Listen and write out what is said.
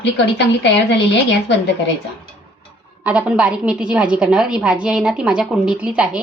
आपली कढी चांगली तयार झालेली आहे, गॅस बंद करायचा. आज आपण बारीक मेथीची भाजी करणार आहोत. ही भाजी आहे ना ती माझ्या कुंडीतलीच आहे.